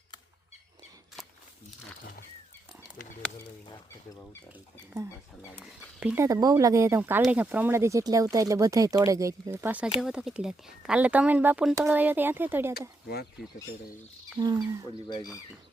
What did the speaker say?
ભીંડા તો બહુ લાગે છે. હું કાલે કે પ્રમણાથી જેટલા આવતા એટલે બધાય તોડે ગઈ હતી. પાછા જવો તો કેટલા? કાલે તમે ને બાપુને તોડવા આવ્યા ત્યાંથી તોડ્યા હતા. વાંથી તો તોડાય. ઓલી બાજુથી.